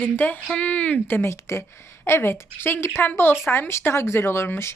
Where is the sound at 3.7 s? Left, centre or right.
Left.